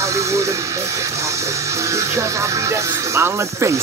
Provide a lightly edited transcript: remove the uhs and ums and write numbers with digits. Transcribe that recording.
Hollywood and make it happen. Because I'll be that smiling face.